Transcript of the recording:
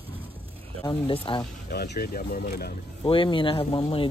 Down this aisle. You want to trade? You have more money than me. What do you mean I have more money?